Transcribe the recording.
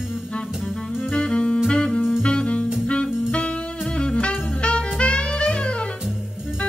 (no speech)